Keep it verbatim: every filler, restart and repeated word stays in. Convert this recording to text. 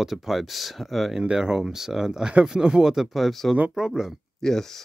Water pipes uh, in their homes, and I have no water pipes, so no problem. Yes.